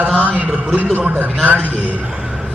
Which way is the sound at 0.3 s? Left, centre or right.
Right.